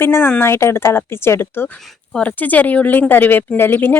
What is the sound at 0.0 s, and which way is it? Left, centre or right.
Speech, left.